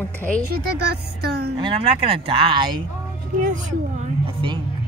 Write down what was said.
Okay. She got stung. I mean, I'm not gonna die. Yes, you are. I think.